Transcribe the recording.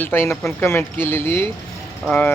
ताईनं पण कमेंट केलेली.